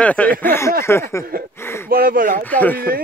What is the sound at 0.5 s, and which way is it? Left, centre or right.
Speech, left.